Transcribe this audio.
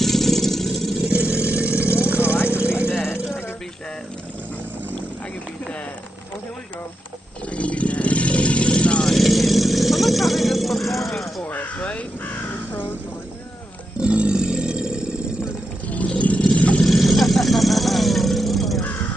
Oh, I could beat that. I could beat that. I could beat that. Oh, here we go. I could beat that. No, you can't. But look how they're just performing for us, right? The crows are like, yeah, right.